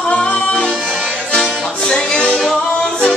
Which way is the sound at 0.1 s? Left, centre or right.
Left.